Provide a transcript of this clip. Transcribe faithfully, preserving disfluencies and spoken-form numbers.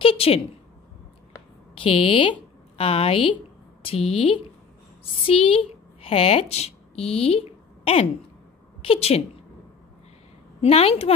Kitchen. K I T C H E N. Kitchen. Ninth one.